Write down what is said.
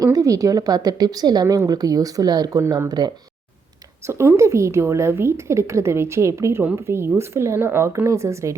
இந்த வீடியோவில் பார்த்த டிப்ஸ் எல்லாமே உங்களுக்கு யூஸ்ஃபுல்லாக இருக்கும்னு நம்புகிறேன். ஸோ இந்த வீடியோவில் வீட்டில் இருக்கிறத வச்சு எப்படி ரொம்பவே யூஸ்ஃபுல்லான ஆர்கனைசர்ஸ் ரெடி